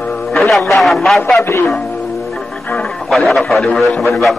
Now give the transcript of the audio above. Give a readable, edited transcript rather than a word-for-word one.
Inna Allaha ma'a sabirina. A ko ale Ala faralen bɛ sabalibaga.